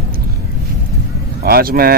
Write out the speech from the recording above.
आज मैं